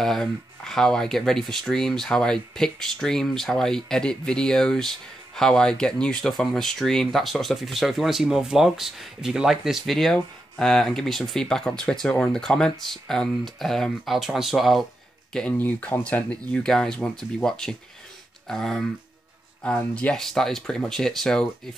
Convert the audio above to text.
how I get ready for streams, how I pick streams, how I edit videos, how I get new stuff on my stream, that sort of stuff. So if you want to see more vlogs, if you can like this video and give me some feedback on Twitter or in the comments, and I'll try and sort out getting new content that you guys want to be watching. And yes, that is pretty much it. So if